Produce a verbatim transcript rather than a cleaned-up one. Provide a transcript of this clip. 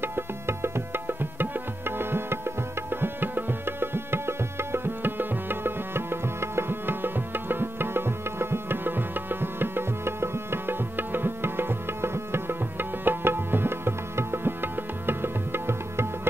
(no speech)